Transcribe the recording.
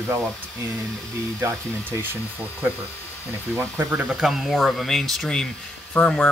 Developed in the documentation for Klipper. And if we want Klipper to become more of a mainstream firmware,